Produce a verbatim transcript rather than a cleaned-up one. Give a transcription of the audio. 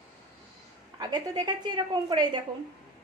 আগে তো দেখাচ্ছি এরকম করেই দেখুন।